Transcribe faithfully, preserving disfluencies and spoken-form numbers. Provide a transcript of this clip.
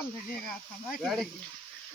Ready?